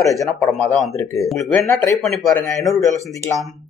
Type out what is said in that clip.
ஆவரேஜான படமா தான் வந்திருக்கு. உங்களுக்கு வேணா ட்ரை பண்ணி பாருங்க. இன்னொரு வீடியோல சந்திக்கலாம்.